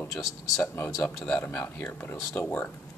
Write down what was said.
Just set modes up to that amount here, but it'll still work.